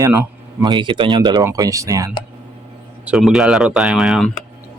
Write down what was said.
Ayan o, makikita nyo dalawang coins na yan. So maglalaro tayo ngayon.